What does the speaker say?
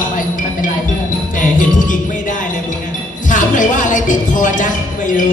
ไม่เป็นไรเพื่อน แต่เห็นผู้หญิงไม่ได้เลยมึงเนี่ย ถามหน่อยว่าอะไรติดคอจ๊ะ ไม่รู้